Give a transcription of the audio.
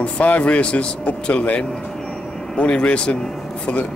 Five races up till then, only racing for the